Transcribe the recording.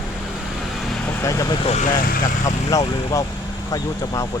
สงสัยจะไม่ตกแล้วจากคำเล่าลือว่าพายุจะมาฝน